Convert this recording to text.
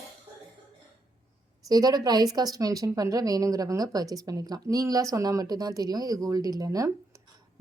So இதோட price cost mention பண்ணுற, வேணுங்கிறவங்க பர்ச்சேஸ் பண்ணிக்கலாம். நீங்களாக சொன்னால் மட்டும்தான் தெரியும் இது கோல்டு இல்லைன்னு.